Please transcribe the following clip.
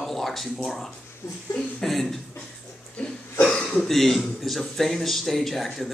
Oxymoron. And there's a famous stage actor.